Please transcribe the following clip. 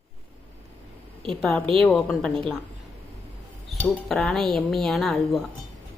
இப்போ அப்படியே ஓப்பன் பண்ணிக்கலாம். சூப்பரான எம்மியான அல்வா.